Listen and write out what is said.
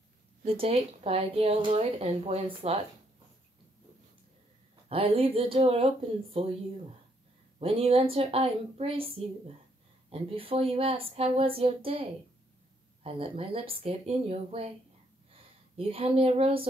The Date by Gail Lloyd and Boyan Slat. I leave the door open for you. When you enter, I embrace you. And before you ask, how was your day? I let my lips get in your way. You hand me a rose.